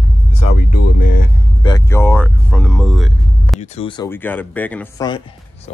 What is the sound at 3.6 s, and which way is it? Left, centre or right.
Speech, centre.